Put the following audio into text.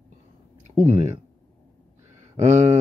Умные.